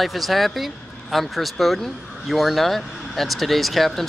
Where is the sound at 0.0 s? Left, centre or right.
Centre.